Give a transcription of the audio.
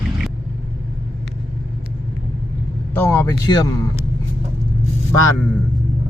ต้องเอาไปเชื่อม บ้าน